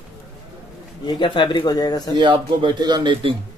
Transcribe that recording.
ये क्या फैब्रिक हो जाएगा सर? ये आपको बैठेगा नेटिंग।